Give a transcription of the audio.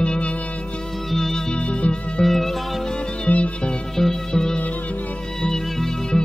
(no speech)